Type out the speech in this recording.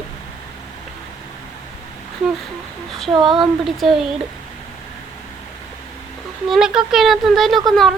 ശോകം പിടിച്ച വീട്. നിനക്കൊക്കെ ഇതിനകത്ത് എന്തെങ്കിലുമൊക്കെ.